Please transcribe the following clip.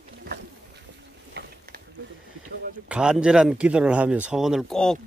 간절한 기도를 하며 소원을 꼭.